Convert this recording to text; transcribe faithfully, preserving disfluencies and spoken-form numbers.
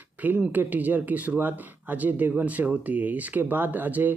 Film के teaser की शुरुआत अजय देवगन से होती है। इसके बाद अजय।